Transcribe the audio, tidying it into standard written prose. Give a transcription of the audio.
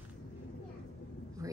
We're